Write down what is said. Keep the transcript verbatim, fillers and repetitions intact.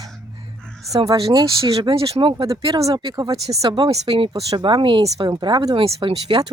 są ważniejsi, że będziesz mogła dopiero zaopiekować się sobą i swoimi potrzebami, i swoją prawdą, i swoim światłem.